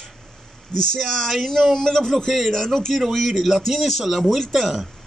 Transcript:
Dice, ay, no, me da flojera, no quiero ir. La tienes a la vuelta.